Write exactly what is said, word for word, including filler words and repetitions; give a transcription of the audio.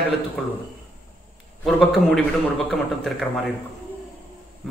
இழுத்துக் கொள்வது. ஒரு பக்கம் மூடிவிடும், ஒரு பக்கம் மட்டும் திறக்கிற மாதிரி இருக்கும்.